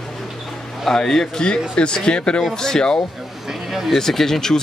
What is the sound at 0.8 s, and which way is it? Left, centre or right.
Speech, centre.